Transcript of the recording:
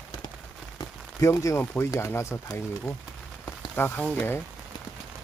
병증은 보이지 않아서 다행이고 딱 한 개.